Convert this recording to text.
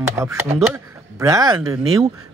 অসম্ভব সুন্দর brand new.